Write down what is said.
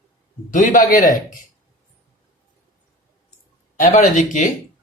2 ভাগের 1। এবার এদিকে।